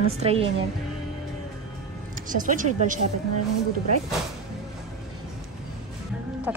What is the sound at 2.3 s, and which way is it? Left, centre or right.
Speech, right.